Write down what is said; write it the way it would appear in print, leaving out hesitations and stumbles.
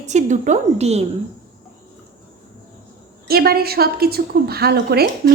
দিচ্ছি দুটো ডিম। এবারে সব কিছু খুব ভালো করে।